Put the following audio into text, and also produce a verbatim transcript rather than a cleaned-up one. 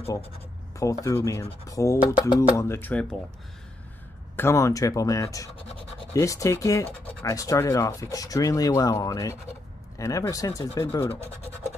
Pull through, man. Pull through on the triple. Come on, triple match. This ticket, I started off extremely well on it, and ever since it's been brutal.